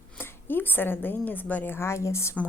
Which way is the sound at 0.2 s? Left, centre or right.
Centre.